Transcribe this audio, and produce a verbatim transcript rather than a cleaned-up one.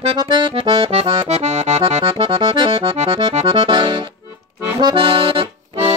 (no speech)